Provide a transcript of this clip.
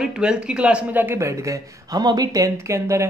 12th की class में जाके बैठ गए, हम अभी 10th के अंदर हैं।